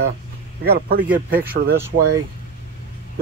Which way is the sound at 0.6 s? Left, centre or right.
Right.